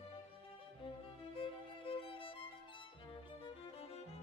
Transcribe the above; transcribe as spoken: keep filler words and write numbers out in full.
(no speech)